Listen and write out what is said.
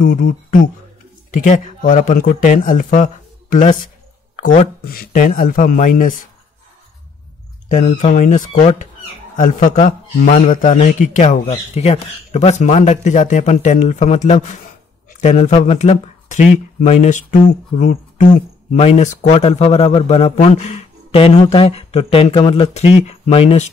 2 √2, ठीक है। और अपन को tan alpha plus cot tan alpha minus cot alpha का मान बताना है कि क्या होगा, ठीक है। तो बस मान रखते जाते हैं अपन। टेन अल्फा मतलब 3 minus 2 √2 minus cot alpha बराबर 1/10 होता है, तो 10 का मतलब 3 माइनस।